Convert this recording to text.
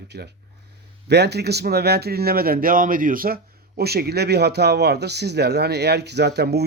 Takipçiler. Ventil kısmında ventil inlemeden devam ediyorsa o şekilde bir hata vardır. Sizler de hani eğer ki zaten bu